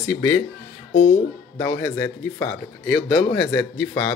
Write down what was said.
USB ou dar um reset de fábrica. Eu dando um reset de fábrica.